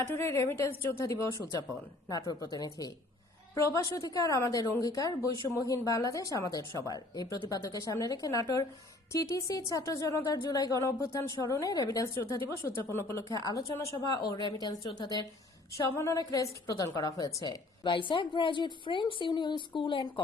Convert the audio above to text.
নাটোরের রেমিটেন্স যোদ্ধা দিবস উদযাপন। নাটোর প্রতিনিধি। প্রবাস অধিকার আমাদের অঙ্গীকার, বৈষম্যহীন বাংলাদেশ আমাদের সবার, এই প্রতিপাদ্যকে সামনে রেখে নাটোর টিটিসি ছাত্র জনতার জুলাই গণ অভ্যুত্থান স্মরণে রেমিটেন্স যোদ্ধা দিবস উদযাপন উপলক্ষে আলোচনা সভা ও রেমিটেন্স যোদ্ধাদের সম্মাননা ক্রেস্ট প্রদান করা হয়েছে। Baisa Graduate Friends Union School and.